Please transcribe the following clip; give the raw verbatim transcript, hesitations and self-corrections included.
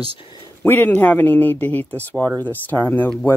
We didn't have any need to heat this water this time. The weather